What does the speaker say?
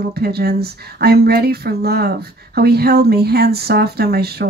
Little pigeons. I am ready for love. How he held me, hands soft on my shoulder.